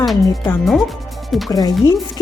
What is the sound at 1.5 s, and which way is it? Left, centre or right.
Speech, centre.